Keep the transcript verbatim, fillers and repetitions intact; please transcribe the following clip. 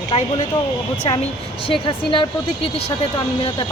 তাই বলে তো হচ্ছে আমি শেখ হাসিনার প্রতিকৃতির সাথে তো আমি মেলাতে।